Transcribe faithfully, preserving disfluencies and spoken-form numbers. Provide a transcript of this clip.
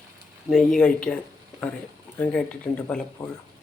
നെയ്യ് കഴിക്കാൻ പറയും. ഞാൻ കേട്ടിട്ടുണ്ട് പലപ്പോഴും.